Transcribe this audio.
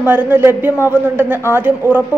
മരുന്ന് ലഭ്യമാവുന്നുണ്ടെന്ന് ആദ്യം ഉറപ്പ്.